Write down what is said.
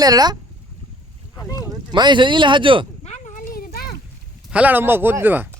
Lera. Mai se ila hajo. Hala namba kod deba.